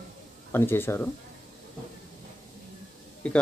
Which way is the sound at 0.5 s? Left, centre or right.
Centre.